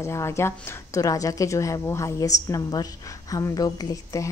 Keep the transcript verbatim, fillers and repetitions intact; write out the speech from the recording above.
आ गया तो राजा के जो है वो हाईएस्ट नंबर हम लोग लिखते हैं।